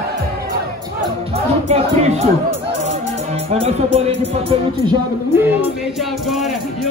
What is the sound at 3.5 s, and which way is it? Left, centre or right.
Music, right.